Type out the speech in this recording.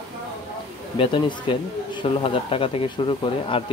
বেতন স্কেল 16,000 টাকা থেকে শুরু করে 38।